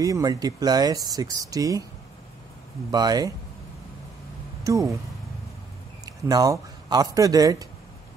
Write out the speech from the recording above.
We multiply 60 by 2. Now after that,